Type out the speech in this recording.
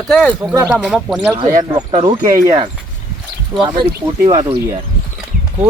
કે છોકરા, તાર મમા પોણી હા યાર, ડોક્ટર હું કે યાર, આ બધી ખોટી વાતો યાર.